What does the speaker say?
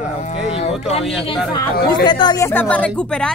Ok, y vos todavía está rescatando. Usted todavía está para recuperar.